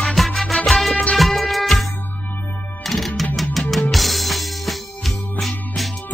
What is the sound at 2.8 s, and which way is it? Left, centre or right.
Music, centre.